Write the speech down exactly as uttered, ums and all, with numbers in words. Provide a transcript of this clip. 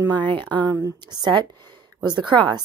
My um, set was the cross.